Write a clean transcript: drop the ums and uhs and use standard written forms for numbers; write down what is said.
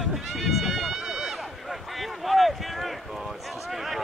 Oh, it's just been a great.